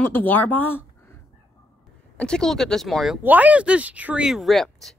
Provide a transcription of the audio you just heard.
With the water bottle? And take a look at this, Mario. Why is this tree ripped?